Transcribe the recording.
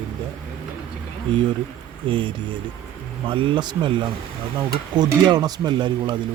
ഈ ഒരു ഏരിയയിൽ നല്ല സ്മെല്ലാണ്. അത് നമുക്ക് കൊതിയാവണ സ്മെല്ലായിരിക്കുള്ളൂ അതിൽ.